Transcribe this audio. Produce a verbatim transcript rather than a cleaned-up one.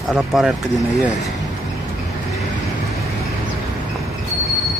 L'appareil القديمة هي هادي.